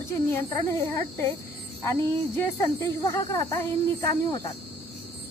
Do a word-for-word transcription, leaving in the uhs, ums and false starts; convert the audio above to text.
नियंत्रण हे हटते आणि जे संदेशवाहक राहतात हे निकामी होतात.